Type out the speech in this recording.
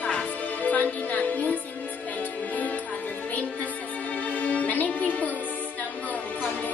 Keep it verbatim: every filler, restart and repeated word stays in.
Past, finding out new things, creating new cars, being persistent. Many people stumble and crumble.